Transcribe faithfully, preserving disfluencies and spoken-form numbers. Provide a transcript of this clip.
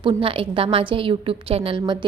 पुन्हा एकदा माझ्या यूट्यूब चॅनलमध्ये.